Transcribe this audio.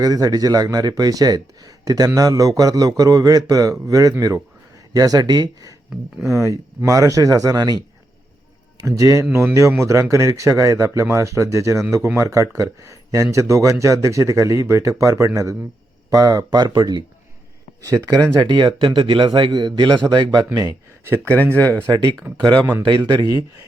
प्रगतीसाठी जे लागणारे पैसे आहेत ते त्यांना लवकरात लवकर व वेळेत वेळेत मिळो यासाठी महाराष्ट्र शासन आणि जे नोंदणी व मुद्रांक निरीक्षक आहेत आपल्या महाराष्ट्र राज्याचे नंदकुमार काटकर यांच्या दोघांच्या अध्यक्षतेखाली ही बैठक पार पडली. शेतकऱ्यांसाठी ही अत्यंत दिलासादायक बातमी आहे. शेतकऱ्यांसाठी खरं म्हणता येईल तर ही.